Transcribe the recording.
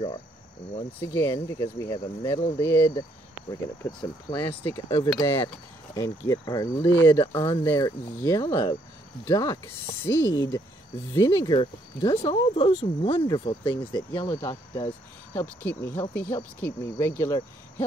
Jar. Once again, because we have a metal lid, we're going to put some plastic over that and get our lid on there. Yellowdock seed vinegar does all those wonderful things that Yellowdock does. Helps keep me healthy, helps keep me regular,